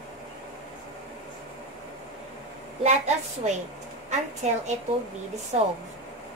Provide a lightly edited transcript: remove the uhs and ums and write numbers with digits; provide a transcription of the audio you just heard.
Let us wait until it will be dissolved.